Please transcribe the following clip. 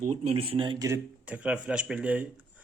Boot menüsüne girip tekrar flash belleğe.